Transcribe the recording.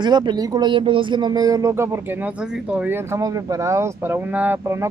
Sí, la película ya empezó siendo medio loca porque no sé si todavía estamos preparados para una